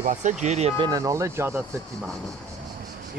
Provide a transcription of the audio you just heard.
Passeggeri e venne noleggiata a settimana.